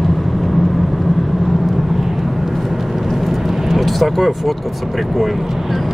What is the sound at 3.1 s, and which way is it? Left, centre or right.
Vehicle, centre.